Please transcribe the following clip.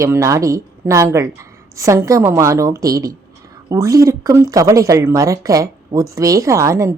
நாடி நாங்கள் சங்கமமானோம் தேடி. உள்ளிருக்கும் கவலைகள் மறக்க உத்வேக ஆனந்த.